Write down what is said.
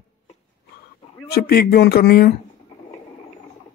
मुझे पीक भी ऑन करनी है।